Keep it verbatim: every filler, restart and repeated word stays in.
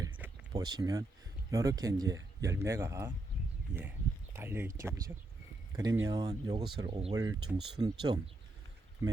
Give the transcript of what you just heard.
보시면 이렇게 이제 열매가 예, 달려 있죠, 그죠? 그러면 요것을 오월 중순쯤.